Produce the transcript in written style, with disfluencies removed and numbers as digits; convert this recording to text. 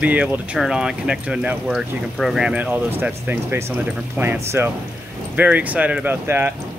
Be able to turn on, connect to a network, you can program it, all those types of things based on the different plants. So very excited about that.